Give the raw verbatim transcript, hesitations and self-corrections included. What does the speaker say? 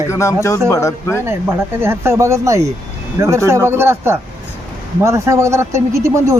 आमच्यावरच भडकतोय. नाही नाही भडका ह्यात सहभागच नाही. जर सहभाग जर असता, माझा सहभाग जर असता, मी किती पण दिवस.